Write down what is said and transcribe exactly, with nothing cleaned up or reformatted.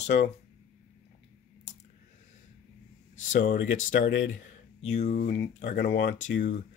So, so to get started, you are gonna want to